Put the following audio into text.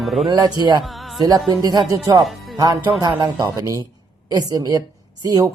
รุ้นและเชียร์ศิลปินที่ท่านชื่นชอบ ผ่านช่องทางดังต่อไปนี้ SMS 46